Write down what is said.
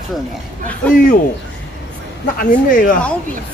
4年。哎呦，那您这个。毛笔。